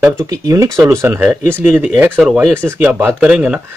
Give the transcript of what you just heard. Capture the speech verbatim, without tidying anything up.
तब चूंकि unique solution है, इसलिए यदि एक्स और वाई एक्सिस की आप बात करेंगे ना।